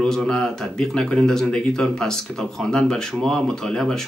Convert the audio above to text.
روزانه تطبیق نکنین در زندگیتان، پس کتاب خواندن بر شما، مطالعه بر شما.